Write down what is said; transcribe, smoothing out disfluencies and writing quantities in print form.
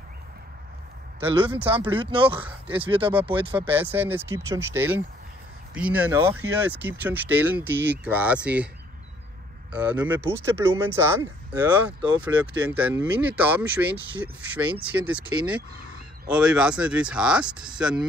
Der Löwenzahn blüht noch, das wird aber bald vorbei sein. Es gibt schon Stellen, Bienen auch hier, es gibt schon Stellen, die quasi nur mehr Pusteblumen sind. Ja, da fliegt irgendein Mini-Taubenschwänzchen, das kenne ich, aber ich weiß nicht, wie es heißt. Es ist ein